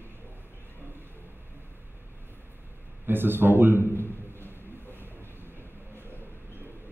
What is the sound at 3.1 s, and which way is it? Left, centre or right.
Speech, right.